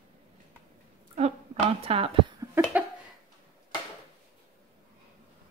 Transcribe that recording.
Oh, wrong top.